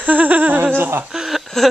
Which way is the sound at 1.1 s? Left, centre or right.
Centre.